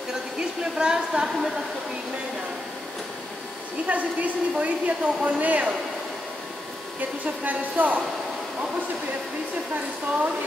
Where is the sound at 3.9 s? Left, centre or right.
Right.